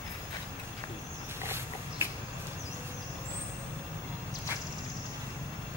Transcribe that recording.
(no speech)